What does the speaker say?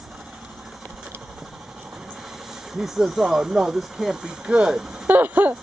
He says, oh no, this can't be good.